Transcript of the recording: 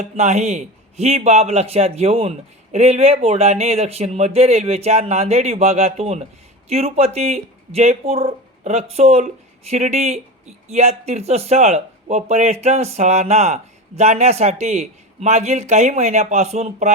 नाही. ही बाब लक्षात घेऊन रेल्वे बोर्डाने दक्षिण मध्य रेल्वेच्या नांदेड विभागातून तिरुपती, जयपूर, रक्सोल, शिर्डी या तीर्थस्थळ व पर्यटन स्थळांना जाण्यासाठी मागील काही महिन्यापासून.